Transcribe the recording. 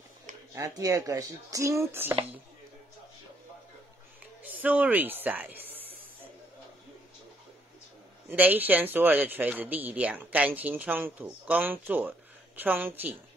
然后第二个是荆棘，Thurisaz，雷神索尔的锤子，力量、感情冲突、工作冲劲。